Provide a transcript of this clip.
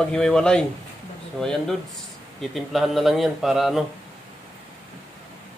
Maghiwa-hiwalay. So ayan dudes, titimplahan na lang yan para ano.